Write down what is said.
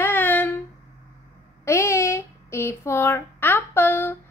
N. A for apple.